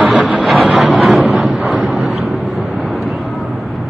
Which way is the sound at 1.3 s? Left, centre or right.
Centre.